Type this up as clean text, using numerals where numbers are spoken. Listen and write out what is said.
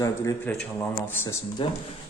Düzəldilib pilləkənlərin alt hissəsində.